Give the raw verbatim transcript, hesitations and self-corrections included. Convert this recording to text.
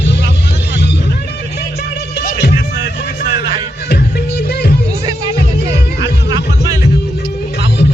रामपालच वाटत होता. केस, मिसळ आहे. अर्जुन रामपाल पाहिले का तू? बाबू.